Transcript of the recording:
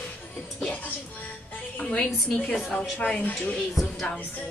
But yeah, I'm wearing sneakers. I'll try and do a zoom down for.